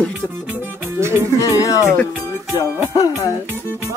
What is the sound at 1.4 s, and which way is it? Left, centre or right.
Music, left.